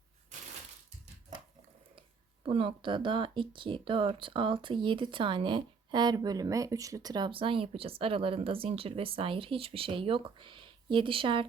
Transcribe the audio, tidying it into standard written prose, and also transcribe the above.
Bu noktada 2, 4, 6, 7 tane her bölüme üçlü trabzan yapacağız. Aralarında zincir vesaire hiçbir şey yok. 7'şer.